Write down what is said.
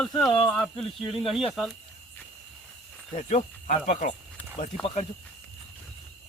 છે, આ પેલી શેરડી નહીં અસલ. જો, હાથ પકડો, બધી પકડજો.